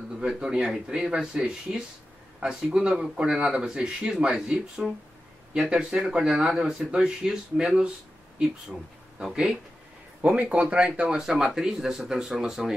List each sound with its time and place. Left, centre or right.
0.2 s speech: centre
9.2 s speech: centre
10.2 s speech: right